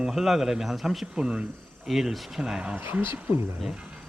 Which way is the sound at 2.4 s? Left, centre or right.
Centre.